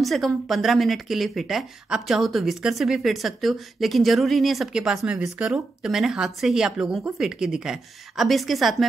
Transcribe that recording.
से कम 15 मिनट के लिए फेंटा है। आप चाहो तो विस्कर से भी फेंट सकते हो, लेकिन जरूरी नहीं है सबके पास में विस्कर हो, तो मैंने हाथ से ही आप लोगों को फेंट के दिखाया। अब इसके साथ में।